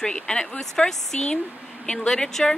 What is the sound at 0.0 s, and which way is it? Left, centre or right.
Speech, left.